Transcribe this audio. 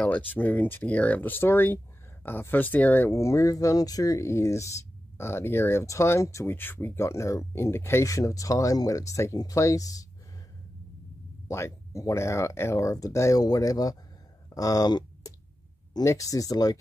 Now let's move into the area of the story. First area we'll move on to is the area of time, to which we got no indication of time when it's taking place, like what hour of the day or whatever. Next is the